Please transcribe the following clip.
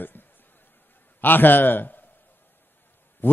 ஆக.